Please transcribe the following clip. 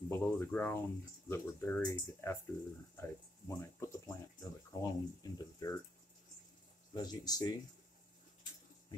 below the ground that were buried after when I put the plant, the clone, into the dirt. But as you can see, I